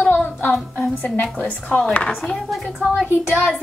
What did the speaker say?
Little, I almost said necklace, collar. Does he have like a collar? He does!